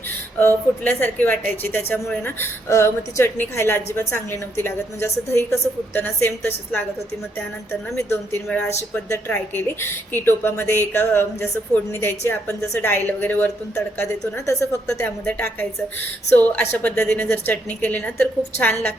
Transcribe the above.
फुटल्यासारखी वाटायची. त्याच्यामुळे ना मग ती चटणी खायला अजिबात चांगली नव्हती लागत. म्हणजे असं दही कसं फुटतं ना, सेम तशीच लागत होती. मग त्यानंतर ना मी 2-3 वेळा अशी पद्धत ट्राय केली की टोपामध्ये एका म्हणजे असं फोडणी द्यायची, आपण जसं डाळीला वगैरे वरतून तडका देतो ना, तसं फक्त त्यामध्ये टाकायचं. सो अशा पद्धतीने जर चटणी केली ना तर खूप छान लागते.